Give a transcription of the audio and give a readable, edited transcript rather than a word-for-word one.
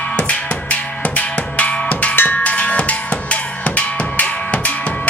(no speech)